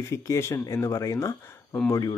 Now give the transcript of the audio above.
ഫിക്കേഷൻ എന്ന് പറയുന്ന മൊഡ്യൂൾ.